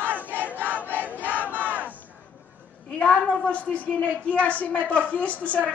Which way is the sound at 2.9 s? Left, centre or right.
Left.